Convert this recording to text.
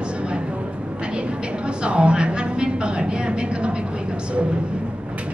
ส่วนอันนี้ถ้าเป็นข้อ2อ่ะถ้าน้องเม่นเปิดเนี่ยเม่นก็ต้องไปคุยกับศูนย์